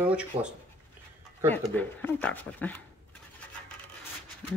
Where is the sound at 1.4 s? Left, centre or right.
Centre.